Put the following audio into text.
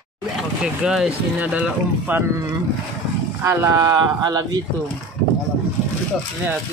Oke guys, ini adalah umpan ala Bitung. Lihat.